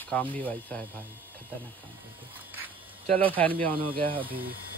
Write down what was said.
काम भी वैसा है भाई, खतरनाक काम करते हैं। चलो फैन भी ऑन हो गया अभी।